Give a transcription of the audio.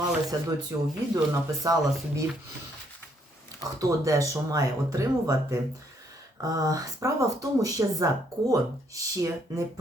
До цього відео, написала собі, хто де що має отримувати. Справа в тому, що закон ще не